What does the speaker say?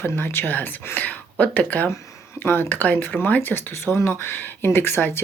На ЧАЕС. От така інформація стосовно індексації.